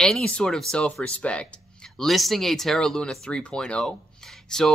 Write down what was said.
any sort of self-respect listing a TerraLuna 3.0. So